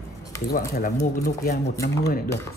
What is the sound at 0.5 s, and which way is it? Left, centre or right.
Speech, left.